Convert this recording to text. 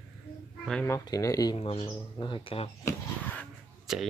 Máy móc thì nó im mà nó hơi cao. Chạy.